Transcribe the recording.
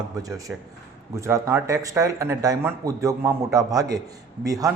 ભજવશે. ગુજરાતના ટેક્સટાઇલ અને ડાયમંડ ઉદ્યોગમાં મોટાભાગે બિહાર.